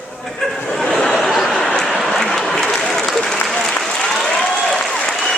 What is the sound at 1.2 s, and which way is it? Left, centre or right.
Applause, centre.